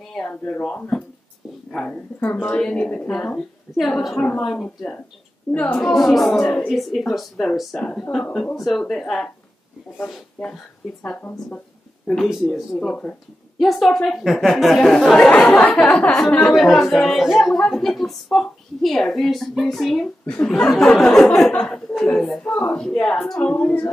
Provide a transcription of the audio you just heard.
And Ron and Hermione the cow? Yeah, but Hermione dead. No. She's dead. It was very sad. Oh. So but yeah, it happens. But And this is Star Trek. Yeah, Star Trek. Yeah. So now we have little Spock here. Do you see him? Yeah.